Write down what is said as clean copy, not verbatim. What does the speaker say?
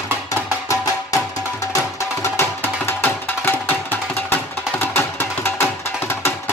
(no speech)